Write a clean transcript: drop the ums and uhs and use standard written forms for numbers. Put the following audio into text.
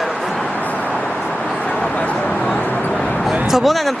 여러분. 저번에는.